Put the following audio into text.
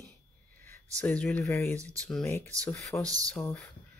So it's really very easy to make. So first off,